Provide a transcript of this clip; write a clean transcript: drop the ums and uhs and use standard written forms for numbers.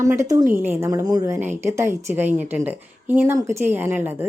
നമ്മുടെ തുണിയിലെ നമ്മൾ മുഴുവനായിട്ട് തയ്ച്ച് കഴിഞ്ഞിട്ടുണ്ട്. ഇനി നമുക്ക് ചെയ്യാനുള്ളത്